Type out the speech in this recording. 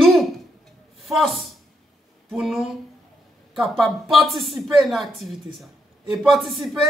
Nou fòs pou nou kapab patisipe nan aktivite sa. E patisipe.